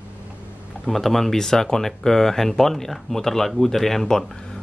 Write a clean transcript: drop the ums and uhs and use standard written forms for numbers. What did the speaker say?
Teman-teman bisa connect ke handphone ya, muter lagu dari handphone.